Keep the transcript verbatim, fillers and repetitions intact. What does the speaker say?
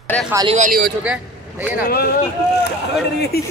अरे खाली वाली हो चुके हैं, सही है ना।